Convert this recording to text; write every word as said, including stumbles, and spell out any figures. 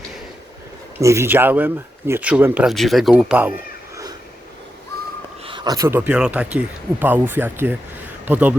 Nie widziałem, nie czułem prawdziwego upału. A co dopiero takich upałów, jakie podobno.